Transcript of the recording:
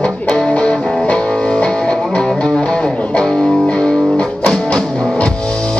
(no speech)